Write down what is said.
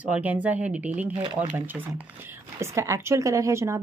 Organza है, detailing है और बंचेस हैं। इसका एक्चुअल कलर है जनाब।